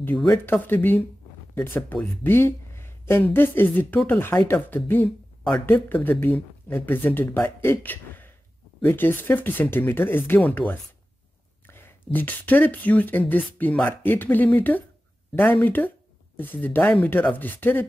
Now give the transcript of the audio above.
The width of the beam, let's suppose B, and this is the total height of the beam or depth of the beam represented by H, which is 50 centimeter, is given to us. The stirrups used in this beam are 8 millimeter diameter. This is the diameter of the stirrup.